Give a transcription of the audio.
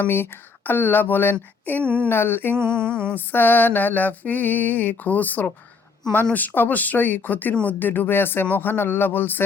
আল্লাহ বলেন, ইন্নাল ইনসানা লাফি খুসর, মানুষ অবশ্যই ক্ষতির মধ্যে ডুবে আছে। মহান আল্লাহ বলছেন।